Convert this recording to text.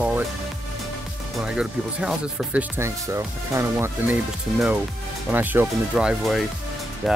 Call it when I go to people's houses for fish tanks, so I kind of want the neighbors to know when I show up in the driveway that